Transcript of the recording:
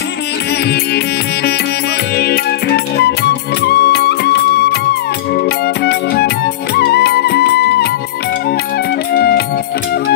(no speech)